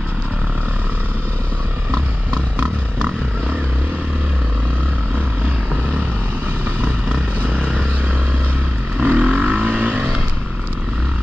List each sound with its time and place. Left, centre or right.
7.4 s vehicle: right
9.0 s vehicle: right